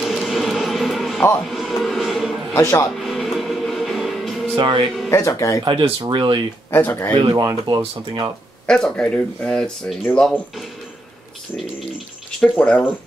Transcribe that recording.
Oh, I shot. Sorry. It's okay. I just really, It's okay. really wanted to blow something up. It's okay, dude. Let's see. New level. Let's see. Just pick whatever.